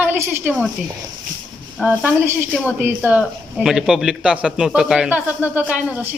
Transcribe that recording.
चांगली सिस्टीम होती, चांगली सिस्टीम होती इथं. म्हणजे पब्लिक तासात नव्हतं काय? पब्लिक तासात नव्हतं, काय नव्हतं.